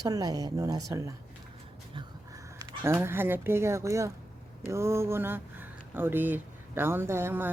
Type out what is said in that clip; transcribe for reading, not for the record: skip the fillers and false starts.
솔라예요. 누나 솔라. 한엽 베개하고요. 요거는 우리 라운드.